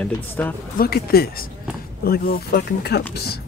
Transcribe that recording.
Stuff. Look at this. They're like little fucking cups.